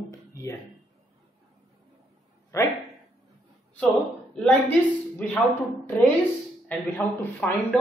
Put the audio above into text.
N, right? So like this we have to trace and we have to find